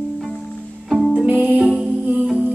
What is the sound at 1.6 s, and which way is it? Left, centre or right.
Music, right.